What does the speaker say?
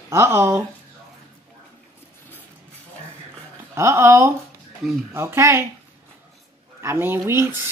Uh-oh. Uh-oh. Okay. I mean, we.